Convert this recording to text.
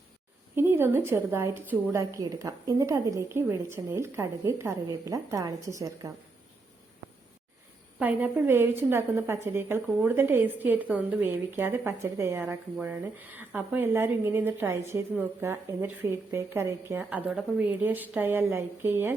ഇനി ഇതൊന്ന് ചെറുതായിട്ട് ചൂടാക്കിയെടുക്കാം. എന്നിട്ട് അതിലേക്ക് വെളിച്ചെണ്ണയിൽ കടുക്, കറിവേപ്പില താളിച്ച് ചേർക്കാം. പൈനാപ്പിൾ വേവിച്ചുണ്ടാക്കുന്ന പച്ചടിയേക്കാൾ കൂടുതൽ ടേസ്റ്റി ആയിട്ട് തോന്നുന്നത് വേവിക്കാതെ പച്ചടി തയ്യാറാക്കുമ്പോഴാണ്. അപ്പോൾ എല്ലാവരും ഇങ്ങനെയൊന്ന് ട്രൈ ചെയ്ത് നോക്കുക. എന്നിട്ട് ഫീഡ്ബാക്ക് അറിയിക്കുക. അതോടൊപ്പം വീഡിയോ ഇഷ്ടമായാൽ ലൈക്ക് ചെയ്യുക.